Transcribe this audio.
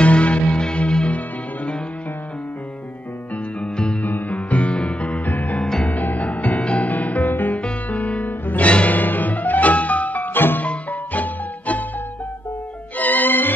(no speech)